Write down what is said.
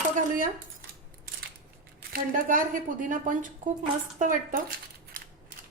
घालूया. थंडगार हे पुदिना पंच खूप मस्त वाटतं.